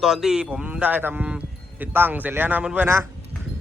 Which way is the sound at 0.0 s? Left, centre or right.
Centre.